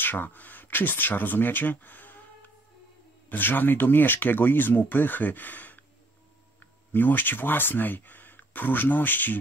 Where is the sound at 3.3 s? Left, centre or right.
Left.